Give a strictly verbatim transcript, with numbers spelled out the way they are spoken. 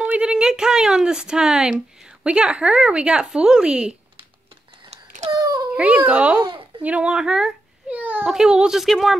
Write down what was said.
We didn't get Kion this time. We got her. We got Fuli. Here you go. You don't want her? Yeah. Okay, well, we'll just get more.